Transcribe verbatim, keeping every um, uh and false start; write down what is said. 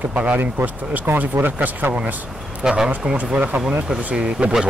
Que pagar impuestos. Es como si fueras casi japonés. Ajá. No es como si fueras japonés, pero sí. No puedes.